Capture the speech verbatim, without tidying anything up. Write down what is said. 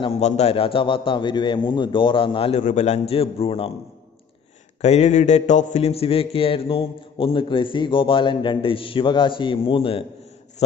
വന്ത രാജാവാത്ത വരുവേ, മൂന്ന് ഡോറ, നാല് റിബൽ, അഞ്ച് ഭ്രൂണം. കൈരളിയുടെ ടോപ്പ് ഫിലിംസ് ഇവയൊക്കെയായിരുന്നു. ഒന്ന് ക്രേസി ഗോപാലൻ, രണ്ട് ശിവകാശി, മൂന്ന്.